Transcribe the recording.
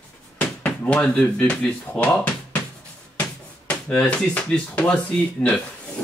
Moins 2b plus 3. 6 plus 3, c'est 9.